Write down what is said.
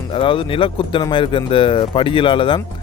அதாவது நிலக்குத்தனமாக இருக்க இந்த படிகளால் தான்.